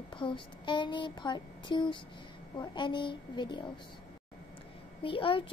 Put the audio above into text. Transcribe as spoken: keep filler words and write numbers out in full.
Post any part twos or any videos. We are.